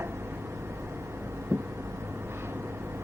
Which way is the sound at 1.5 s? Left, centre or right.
Right.